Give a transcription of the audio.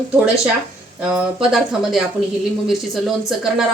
थोड्याशा पदार्थामध्ये आपण ही लिंबू मिरचीचं लोणचं करणार.